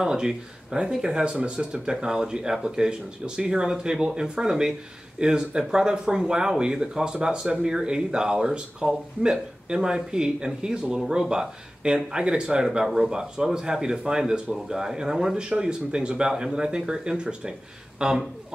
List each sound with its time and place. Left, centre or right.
0.0 s speech: centre
12.6 s speech: centre
15.3 s speech: right